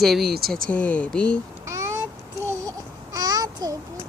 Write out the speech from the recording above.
제비 유차 제비. 아, 제비.